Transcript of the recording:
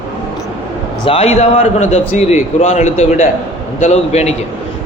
ஜாயிதாவாக இருக்கணும் தப்சீரு குர்ஆன் எழுத்தை விட, அந்த அளவுக்கு பேணிக்க.